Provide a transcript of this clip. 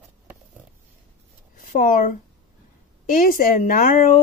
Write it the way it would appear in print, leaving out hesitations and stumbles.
4. Is a narrow